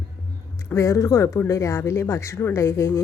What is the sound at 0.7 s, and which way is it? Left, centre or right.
Speech, left.